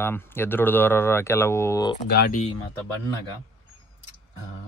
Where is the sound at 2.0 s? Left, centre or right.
Left.